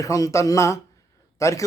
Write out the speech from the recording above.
সন্তান না? তার কি?